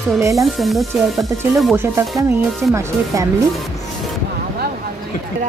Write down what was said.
চলে এলাম, সুন্দর চেয়ার পাতা ছিল, বসে থাকলাম। এই হচ্ছে মাসির ফ্যামিলি।